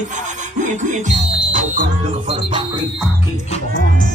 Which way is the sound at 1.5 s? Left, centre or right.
Right.